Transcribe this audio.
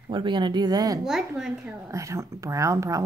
What are we going to do then? What one color? I don't, brown probably.